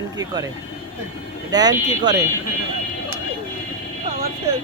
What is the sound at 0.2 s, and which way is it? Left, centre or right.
Speech, centre.